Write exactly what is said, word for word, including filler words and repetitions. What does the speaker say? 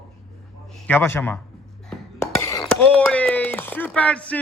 Yavaş ama. Oley, süpersin.